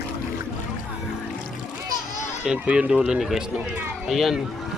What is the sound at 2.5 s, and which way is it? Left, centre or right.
Speech, centre.